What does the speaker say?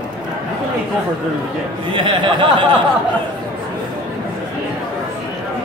You can recover during the game. Yeah.